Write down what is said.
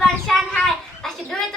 शान हाय अशी डोळीत.